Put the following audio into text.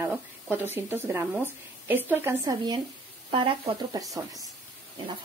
400 gramos. Esto alcanza bien para 4 personas en la